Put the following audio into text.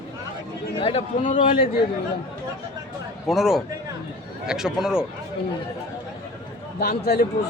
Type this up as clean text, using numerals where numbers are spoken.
এটা 15 হলে দিয়ে দেবো। 15? 115? দাম চাইলে।